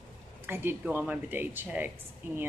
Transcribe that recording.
I did go on my bidet checks, and